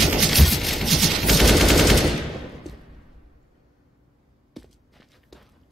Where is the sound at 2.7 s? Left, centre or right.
Centre.